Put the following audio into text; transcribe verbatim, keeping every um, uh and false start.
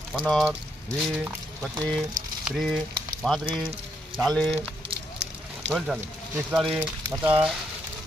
પંદર, વીસ, પચીસ, ત્રીસ, પાંત્રીસ, ચાલીસ, ચાલીસ, પિસ્તાલીસ, પચાસ.